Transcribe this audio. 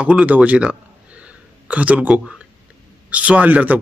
ګناهونو د وجې نه. کتونکو، سوال درته.